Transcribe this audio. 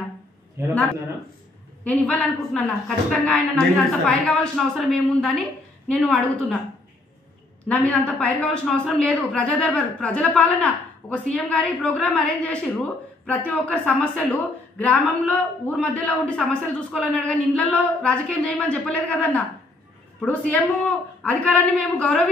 నేను ఇవ్వాలనుకుంటున్నాను ఖచ్చితంగా. ఆయన నా మీద అంత ఫైర్ కావాల్సిన అవసరం ఏముందని నేను అడుగుతున్నా. నా మీద అంత ఫైర్ కావాల్సిన అవసరం లేదు. ప్రజా దర్బార్, ప్రజల పాలన. ఒక సీఎం గారి ప్రోగ్రామ్ అరేంజ్ చేసిర్రు. ప్రతి ఒక్కరి సమస్యలు గ్రామంలో ఊరు మధ్యలో ఉండి సమస్యలు చూసుకోవాలన్నాడు కానీ ఇళ్ళల్లో రాజకీయం చేయమని చెప్పలేదు కదన్న. ఇప్పుడు సీఎం అధికారాన్ని మేము గౌరవ.